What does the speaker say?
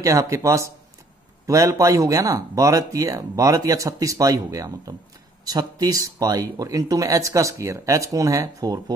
क्या है आपके पास 12 पाई हो गया ना, 12 या 36 पाई हो गया, मतलब 36 पाई और इंटू में एच का स्क्वायर, एच कौन है 4, 4।